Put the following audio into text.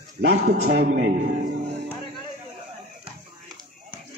Last 6 minute.